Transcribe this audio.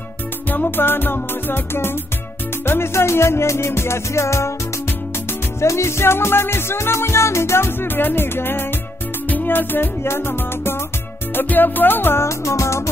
Nyamupa na mo sakan. Femi sɛ yɛ ni anim wiase. Sɛ mehyia mo ma me su na munya me gyam sere ne hwɛ. Mini asɛm bia na makɔ. Akuafoɔ wa na mabo.